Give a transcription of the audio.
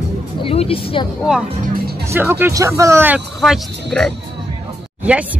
Люди сидят. О, все, выключай балалайку, хватит играть. Я себе.